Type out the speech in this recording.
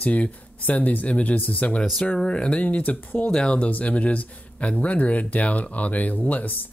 To send these images to some kind of server, and then you need to pull down those images and render it down on a list.